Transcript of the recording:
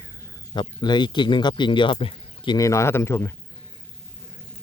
ครับเหลืออีกกิ่งหนึ่งครับกิ่งเดียวครับกิ่งน้อยๆครับท่านผู้ชม